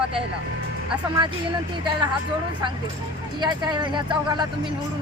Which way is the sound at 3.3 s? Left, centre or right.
Centre.